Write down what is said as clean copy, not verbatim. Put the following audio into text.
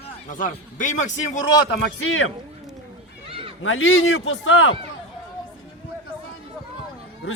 Назар, бий, Максим, ворота, Максим! На лінію постав!